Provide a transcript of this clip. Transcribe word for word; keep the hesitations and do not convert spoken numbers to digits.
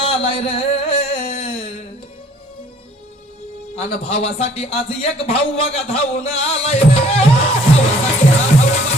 आलाय रे. आणि भावासाठी आज एक भाऊ बघा धावून आलाय रे. भावासाठी हा भाऊ.